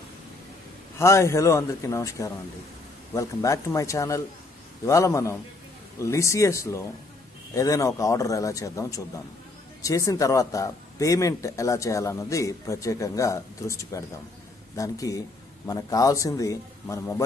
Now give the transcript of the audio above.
Hi, hello, అందరికీ నమస్కారం అండి. Welcome back to my channel. ఇవాళ మనం లిసియస్లో ఏదైనా ఒక ఆర్డర్ ఎలా చేద్దాం చూద్దాం. చేసిన తర్వాత పేమెంట్ ఎలా చేయాలన్నది ప్రత్యేకంగా దృష్టి పెడదాం. దానికి మనకు కావాల్సింది మన మొబైల్.